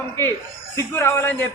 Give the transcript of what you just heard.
సిగ్గు రావాలని చెప్పి.